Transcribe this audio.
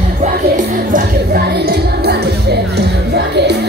Rocket, rocket, riding in my rocket ship. Rocket.